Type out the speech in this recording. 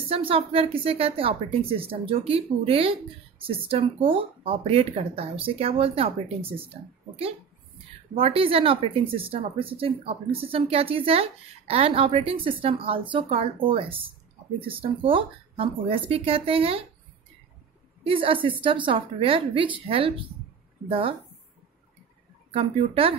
System software किसे कहते हैं? ऑपरेटिंग सिस्टम, जो कि पूरे सिस्टम को ऑपरेट करता है, उसे क्या बोलते हैं? Operating system. Okay, what is an operating system? Operating system क्या चीज़ है? An operating system also called OS. Operating system को हम OS भी कहते हैं। Is a system software which helps the computer.